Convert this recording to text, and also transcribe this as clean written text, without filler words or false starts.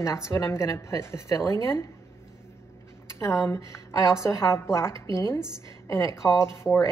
And that's what I'm gonna put the filling in. I also have black beans, and it called for